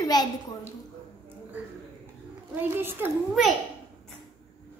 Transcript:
Red করব। ওই জিনিসটা রেড।